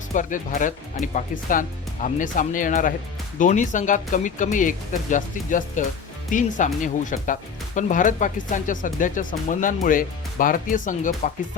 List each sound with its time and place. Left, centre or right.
0.1 s speech: left